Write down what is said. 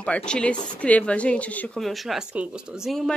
Compartilha e se inscreva, gente. Deixa eu comer um churrasquinho gostosinho.